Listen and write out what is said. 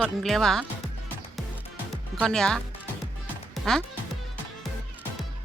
ఇంక లేవా? ఇంకా ఉన్నాయా? ఆ?